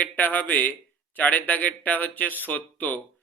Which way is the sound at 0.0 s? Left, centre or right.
Left.